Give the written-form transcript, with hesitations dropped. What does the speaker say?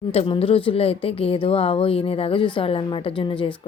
ఇంతకు ముందు రోజుల్లో అయితే గేదో ఆవో ఈనేదాకా చూసేవాళ్ళు అనమాట జున్ను చేసుకో.